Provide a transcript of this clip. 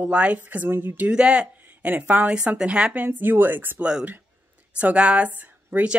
Life, because when you do that and it finally something happens, you will explode. So guys, reach